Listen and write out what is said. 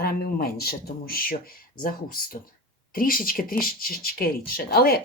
Грамів менше, тому що загусто. Трішечки, трішечки рідше. Але